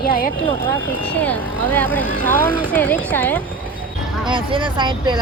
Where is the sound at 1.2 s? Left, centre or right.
Centre.